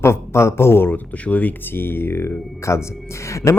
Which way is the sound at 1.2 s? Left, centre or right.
Left.